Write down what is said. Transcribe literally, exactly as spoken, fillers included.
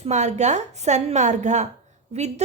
ಮಾರ್ಗ ಸನ್ಮಾರ್ಗ. ವಿದ್ಯುತ್.